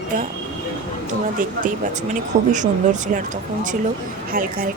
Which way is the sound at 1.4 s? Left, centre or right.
Right.